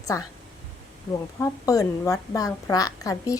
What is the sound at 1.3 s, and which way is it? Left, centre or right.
A woman's voice, centre.